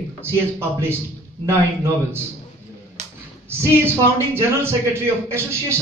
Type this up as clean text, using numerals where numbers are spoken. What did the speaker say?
She has published 9 novels. She is founding General Secretary of Association.